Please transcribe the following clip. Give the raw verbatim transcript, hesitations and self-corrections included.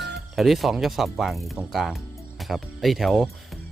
แถวที่ สอง จะสับวางอยู่ตรงกลางนะครับไอ้แถว